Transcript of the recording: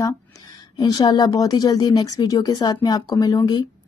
इंशाअल्लाह बहुत ही जल्दी नेक्स्ट वीडियो के साथ मैं आपको मिलूँगी।